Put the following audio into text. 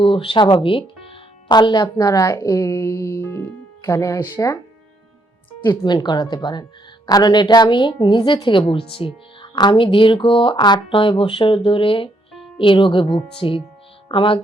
স্বাভাবিক। পারলে আপনারা এইখানে এসে ট্রিটমেন্ট করাতে পারেন, কারণ এটা আমি নিজে থেকে বলছি। আমি দীর্ঘ 8-9 বছর ধরে এ রোগে ভুগছি। আমাকে।